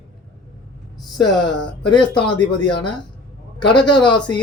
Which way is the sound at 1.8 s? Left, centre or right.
Centre.